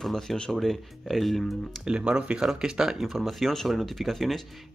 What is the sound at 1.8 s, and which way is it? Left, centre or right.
Speech, centre.